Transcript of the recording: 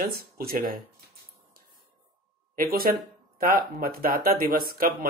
पूछे गए हैं। एक क्वेश्चन था, मतदाता दिवस कब